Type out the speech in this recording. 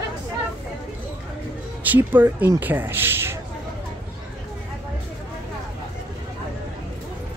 Cheaper in cash.